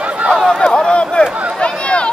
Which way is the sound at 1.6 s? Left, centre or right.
Left.